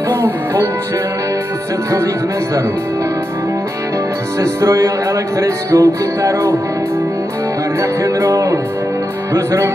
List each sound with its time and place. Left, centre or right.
4.4 s music: right
7.8 s music: right